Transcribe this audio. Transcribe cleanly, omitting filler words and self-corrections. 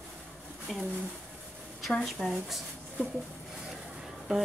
And trash bags. But